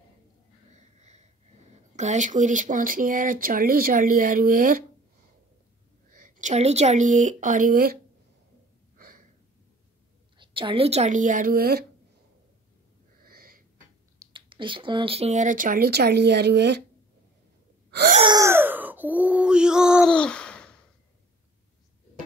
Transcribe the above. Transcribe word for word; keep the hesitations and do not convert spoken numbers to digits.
Guys कोई response नहीं आ रहा। Charlie Charlie are you here? Charlie Charlie are you here? Charlie Charlie are you here? Response नहीं आ रहा। Charlie Charlie are you here? ओ यार।